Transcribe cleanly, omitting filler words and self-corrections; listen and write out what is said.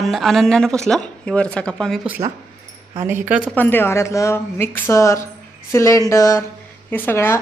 अनन्यानं पुसलं, हे वरचा कप्पा मी पुसला. आणि इकडचं पण देवाऱ्यातलं मिक्सर, सिलेंडर हे सगळ्या.